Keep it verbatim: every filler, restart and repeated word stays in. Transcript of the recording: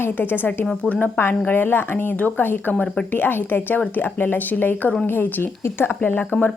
आहे. त्याच्यासाठी मग पूर्ण पानगळ्याला आणि जो काही कमरपट्टी आहे त्याच्यावरती आपल्याला शिलाई करून घ्यायची. इथं आपल्याला कमर.